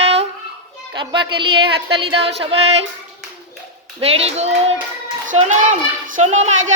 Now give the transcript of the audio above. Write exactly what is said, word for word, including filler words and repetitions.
কাব্বা কে লিয়ে হাততালি দাও সবাই। Very good. Sonam, Sonam, আ।